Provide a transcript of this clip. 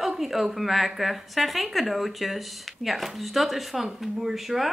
Ook niet openmaken. Zijn geen cadeautjes. Ja, dus dat is van Bourjois.